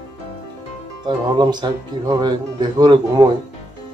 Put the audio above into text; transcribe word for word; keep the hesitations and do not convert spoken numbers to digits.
তাই ভাবলাম সাহেব কীভাবে বেঘোরে ঘুমোয়।